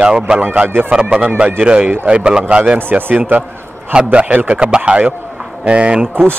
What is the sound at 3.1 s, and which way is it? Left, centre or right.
A man's voice, right.